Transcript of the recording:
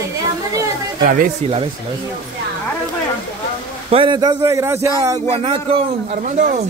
La Bessy, la Bessy, la Bessy. Bueno, entonces, gracias, Guanaco. Armando.